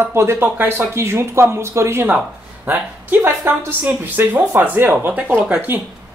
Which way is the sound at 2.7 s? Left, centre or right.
Right.